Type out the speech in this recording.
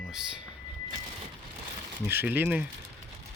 Ось. Мішеліни.